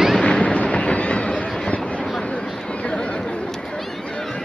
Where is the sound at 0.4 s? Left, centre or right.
Left.